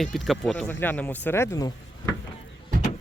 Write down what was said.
Під капотом. Зараз заглянемо всередину.